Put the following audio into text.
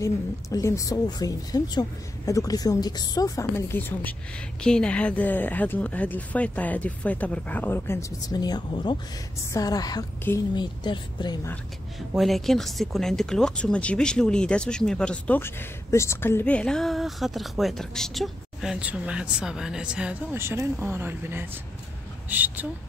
اللي مصوفين، فهمتوا؟ هذوك اللي فيهم ديك الصوفه ما لقيتهمش. كاينه هاد الفيطه، هادي الفيطه ب 4 اورو كانت ب 8 اورو. الصراحة كاين ما يدار في بريمارك، ولكن خص يكون عندك الوقت وما تجيبيش الوليدات باش ما يبرزطوكش، باش تقلبي على خاطر خويطرك. شفتوا هانتوما هاد الصابونات هادو 20 اورو البنات، شفتوا؟